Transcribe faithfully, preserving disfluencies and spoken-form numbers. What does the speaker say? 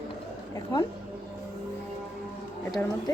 এখন এটার মধ্যে।